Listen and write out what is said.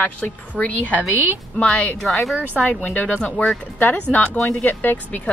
Actually pretty heavy. My driver's side window doesn't work. That is not going to get fixed because